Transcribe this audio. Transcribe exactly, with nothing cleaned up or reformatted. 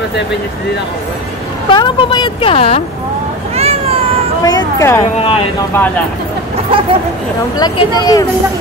Seven years din ako. Parang pumayat ka, ha? Pumayat ka. Kaya ko nga yun, ang bahala. Ang vlog ka na yan.